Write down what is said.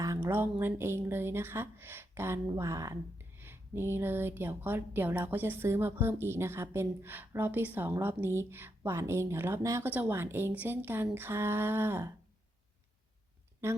างร่องนั่นเองเลยนะคะ การหว่าน นี่เลยเดี๋ยวเราก็จะซื้อมาเพิ่มอีกนะคะ เป็นรอบที่2รอบนี้หว่านเองเดี๋ยวรอบหน้าก็จะหว่านเองเช่นกันค่ะ นั่ง